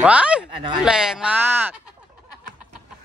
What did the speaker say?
ว้ายแรงมาก